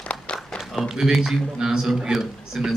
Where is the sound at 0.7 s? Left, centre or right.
Centre.